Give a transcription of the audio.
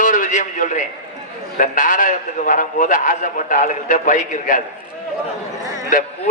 ஒரு விஷயம் சொல்றேன். இந்த நாடகத்துக்கு வரும்போது ஆசைப்பட்ட ஆளுகள்கிட்ட பைக் இருக்காது. இந்த.